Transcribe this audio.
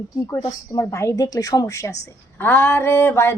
কি কইতাছো, তোমার ভাই দেখলে সমস্যা আছে। আরে ভাই।